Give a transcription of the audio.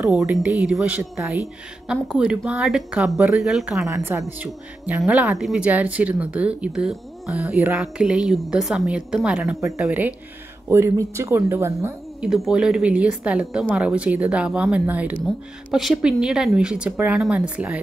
റോഡിന്റെ ഇരുവശത്തായി നമുക്ക് ഒരുപാട് ഖബറുകൾ കാണാൻ സാധിച്ചു. ഞങ്ങൾ ആദ്യം വിചാരിച്ചിരുന്നത് ഇത് ഇറാഖിലെ യുദ്ധസമയത്ത് മരണപ്പെട്ടവരെ ഒരുമിച്ച് കൊണ്ടുവന്ന് ഇതുപോലെ ഒരു വലിയ സ്ഥലത്ത് മറവ് ചെയ്തതാവാമെന്നായിരുന്നു. പക്ഷെ പിന്നീട് അന്വേഷിച്ചപ്പോഴാണ് മനസ്സിലായത്.